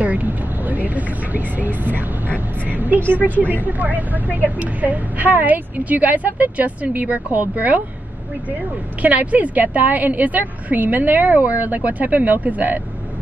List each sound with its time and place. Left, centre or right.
0.0 s vehicle: right
2.0 s a woman's voice: right
9.0 s a woman's voice: right